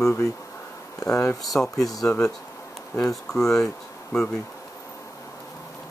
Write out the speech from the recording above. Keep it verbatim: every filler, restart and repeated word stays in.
Movie. I saw pieces of it. It was a great movie.